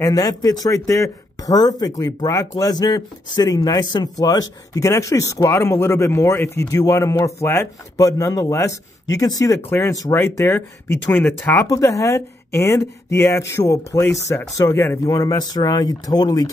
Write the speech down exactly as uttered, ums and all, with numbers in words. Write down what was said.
And that fits right there perfectly. Brock Lesnar sitting nice and flush. You can actually squat him a little bit more if you do want him more flat, but nonetheless, you can see the clearance right there between the top of the head and the actual playset. So again, if you want to mess around, you totally